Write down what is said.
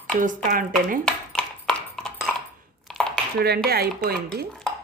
చూస్తూ ఉంటేనే చూడండి అయిపోయింది.